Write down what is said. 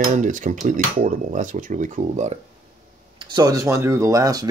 And it's completely portable. That's what's really cool about it. So I just want to do the last